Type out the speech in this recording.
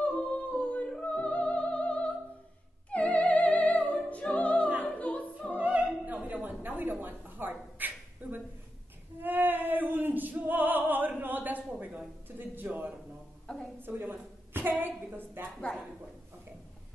Che un giorno. No, we don't want a hard k. We want che un giorno. That's where we're going, to the giorno. Okay. So we don't want che because that is not important. Okay.